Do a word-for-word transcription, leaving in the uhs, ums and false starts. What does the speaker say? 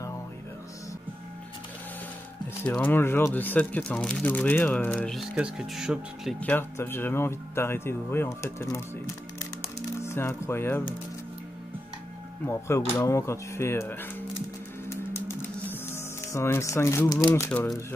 En reverse. Et c'est vraiment le genre de set que tu as envie d'ouvrir euh, jusqu'à ce que tu chopes toutes les cartes. T'as jamais envie de t'arrêter d'ouvrir en fait, tellement c'est c'est incroyable. Bon, après, au bout d'un moment, quand tu fais cinq doublons sur le, sur